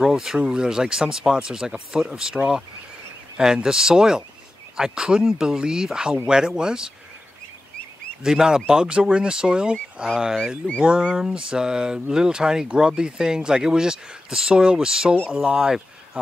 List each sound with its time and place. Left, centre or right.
0.0 s speech: centre
8.2 s speech: centre